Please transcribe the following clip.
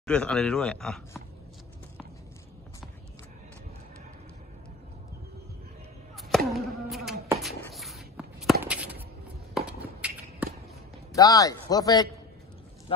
ด้วยอะไรด้วยอ่ะ ได้ perfect.